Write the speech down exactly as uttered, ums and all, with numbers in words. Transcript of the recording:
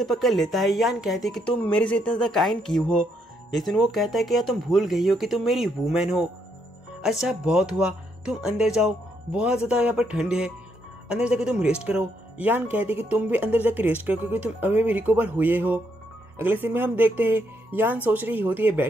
पकड़ लेता है। यान कहती है कि तुम मेरे से इतना ज़्यादा काइंड क्यों हो? लेकिन वो कहता है कि यार तुम भूल गई हो कि तुम मेरी वुमेन हो। अच्छा बहुत हुआ, तुम अंदर जाओ, बहुत ज़्यादा यहाँ पर ठंड है, अंदर जाके तुम रेस्ट करो। यान कहती है कि तुम भी अंदर जाके रेस्ट करो क्योंकि तुम अभी भी रिकवर हुए हो। अगले सीन में हम देखते हैं यान सोच रही होती है।